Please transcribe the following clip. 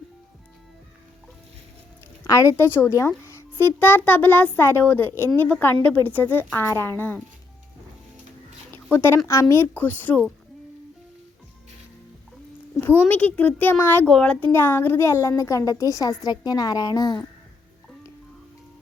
അടുത്ത ചോദ്യം, സിത്താർ, തബല, സരോദ് എന്നിവ കണ്ടുപിടിച്ചത് ആരാണ്? ഉത്തരം അമീർ ഖുസ്രു. ഭൂമിക്ക് കൃത്യമായ ഗോളത്തിന്റെ ആകൃതി അല്ലെന്ന് കണ്ടെത്തിയ ശാസ്ത്രജ്ഞൻ ആരാണ്?